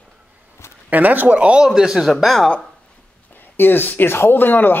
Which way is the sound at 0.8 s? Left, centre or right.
Right.